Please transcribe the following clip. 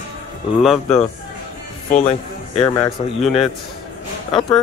Love the full-length Air Max units. Upper.